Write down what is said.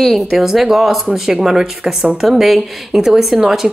Tem os negócios, quando chega uma notificação também. Então esse Note.